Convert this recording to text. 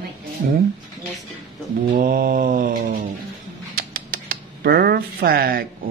Oh. Wow. Perfect.